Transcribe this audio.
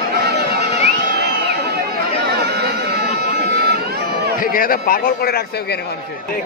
এখানে তো পাগল করে রাখছে ওখানে মানুষের।